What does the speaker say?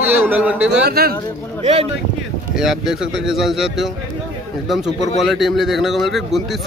ये उनल मंडी में। ये आप देख सकते हैं किसान साथियों, एकदम सुपर क्वालिटी इमली देखने को मिल रही है। 29।